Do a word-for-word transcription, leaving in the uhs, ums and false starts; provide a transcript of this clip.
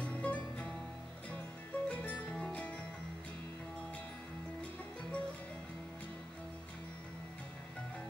(no speech)